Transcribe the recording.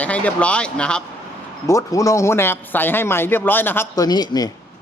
ให้เรียบร้อยนะครับ บูทหูนงหูแหนบใส่ให้ใหม่เรียบร้อยนะครับ ตัวนี้นี่